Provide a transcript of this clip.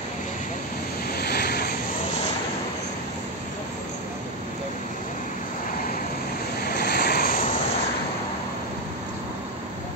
(no speech)